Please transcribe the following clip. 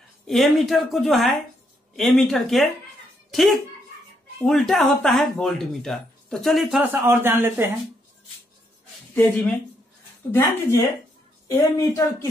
Ammeter को जो है, एमीटर के ठीक उल्टा होता है वोल्ट मीटर। तो चलिए थोड़ा सा और जान लेते हैं तेजी में। तो ध्यान दीजिए, एमीटर।